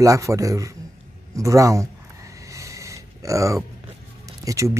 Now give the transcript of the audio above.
Black for the brown. It will be.